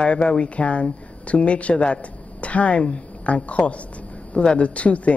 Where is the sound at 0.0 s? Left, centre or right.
Left.